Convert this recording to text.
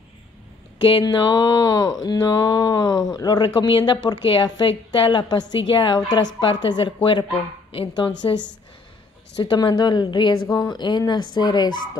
Que no lo recomienda porque afecta la pastilla a otras partes del cuerpo. Entonces estoy tomando el riesgo en hacer esto.